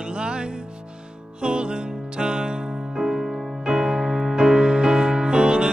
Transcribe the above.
Life, holding time.